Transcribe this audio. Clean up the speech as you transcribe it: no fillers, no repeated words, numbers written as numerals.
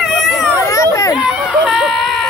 What happened?